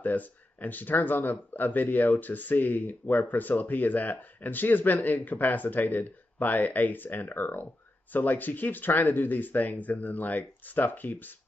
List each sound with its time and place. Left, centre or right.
0.0 s speech: left